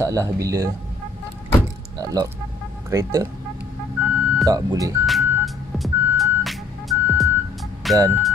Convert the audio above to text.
Masalah bila nak lock kereta tak boleh. Dan